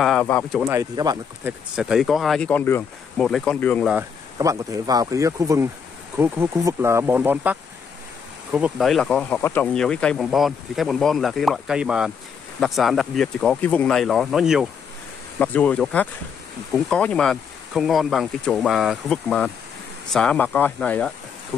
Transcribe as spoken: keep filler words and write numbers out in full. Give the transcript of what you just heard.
À, vào cái chỗ này thì các bạn sẽ thấy có hai cái con đường. Một là con đường là các bạn có thể vào cái khu vực khu, khu, khu vực là Bon Bon Park. Khu vực đấy là có họ có trồng nhiều cái cây bòn bon. Thì cây bòn bon là cái loại cây mà đặc sản đặc biệt chỉ có cái vùng này nó nó nhiều. Mặc dù ở chỗ khác cũng có nhưng mà không ngon bằng cái chỗ mà khu vực mà xã Mà Coi này á. Khu